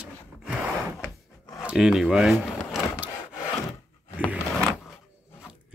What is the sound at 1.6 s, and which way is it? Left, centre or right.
Speech, centre.